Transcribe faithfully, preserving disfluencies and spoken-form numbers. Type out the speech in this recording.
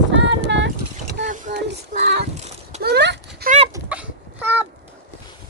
Sana. Mama, hap, hap.